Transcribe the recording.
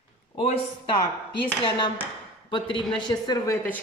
Ось так. Після нам потрібна ще серветочка.